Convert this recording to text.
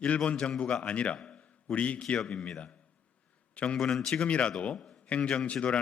일본 정부가 아니라 우리 기업입니다. 정부는 지금이라도 행정지도라는